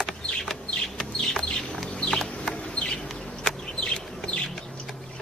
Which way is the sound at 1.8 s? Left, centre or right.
Left.